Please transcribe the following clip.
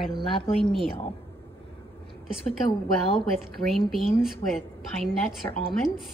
A lovely meal. This would go well with green beans with pine nuts or almonds.